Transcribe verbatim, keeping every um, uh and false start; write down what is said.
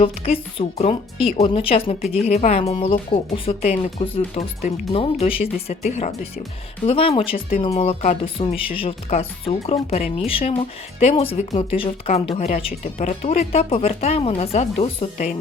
Жовтки з цукром і одночасно підігріваємо молоко у сотейнику з товстим дном до шістдесяти градусів. Вливаємо частину молока до суміші жовтка з цукром, перемішуємо, даємо звикнути жовткам до гарячої температури та повертаємо назад до сотейника.